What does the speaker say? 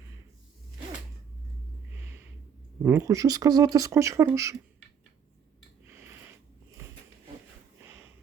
Ну, хочу сказати, скотч хороший.